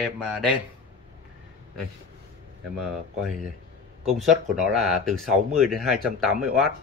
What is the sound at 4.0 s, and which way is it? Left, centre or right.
Speech, centre.